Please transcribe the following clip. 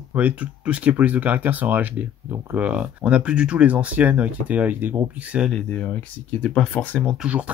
Vous voyez, tout ce qui est police de caractère, c'est en HD. Donc on n'a plus du tout les anciennes qui étaient avec des gros pixels et qui n'étaient pas forcément toujours très